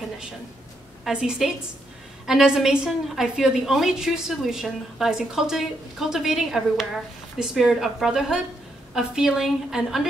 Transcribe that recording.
Recognition. As he states, and as a Mason, I feel the only true solution lies in cultivating everywhere the spirit of brotherhood, of feeling and